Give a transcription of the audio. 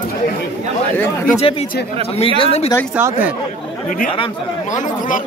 पीछे पीछे मीडिया नहीं, विधायक साथ हैं। मीडिया आराम से। मानो थोड़ा।